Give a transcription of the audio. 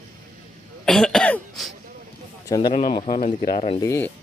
చంద్రన్న మహానందికి రారండి.